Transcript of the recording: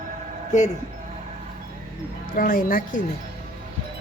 કેરી ત્રણેય નાખીને.